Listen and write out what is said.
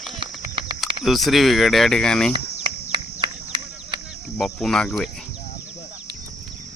दुसरी विकेट या ठिकाणी बापू नागवे.